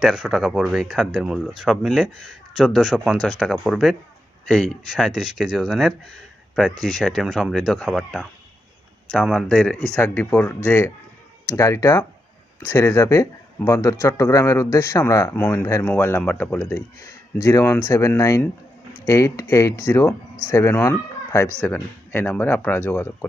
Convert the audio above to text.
1300 টাকা পড়বে এই খাদ্যের মূল্য। সব মিলে 1450 টাকা পড়বে এই 37 কেজি ওজনের প্রায় 30 আইটেম সমৃদ্ধ খাবারটা। তা আমাদের ইসাক ডিপোর যে গাড়িটা ছেড়ে যাবে বন্দর চট্টগ্রামের উদ্দেশ্যে, আমরা মমিন ভাইয়ের মোবাইল নাম্বারটা বলে দিই, 01798807157, এই নাম্বারে আপনারা যোগাযোগ করতে।